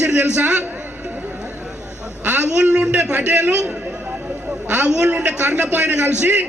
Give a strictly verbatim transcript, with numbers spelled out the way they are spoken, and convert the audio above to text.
తెలుసా? ఆ ఊళ్ళో ఉండే పటేలు, ఆ ఊళ్ళో ఉండే కర్ణపాయన కలిసి.